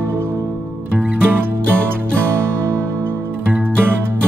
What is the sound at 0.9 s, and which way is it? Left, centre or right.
Music, right.